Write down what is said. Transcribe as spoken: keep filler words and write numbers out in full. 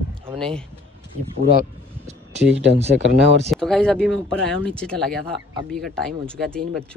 हमने ये पूरा ठीक ढंग से करना है। और तो गाइस अभी मैं ऊपर आया हूँ, नीचे चला गया था। अभी का टाइम हो चुका है तीन बज।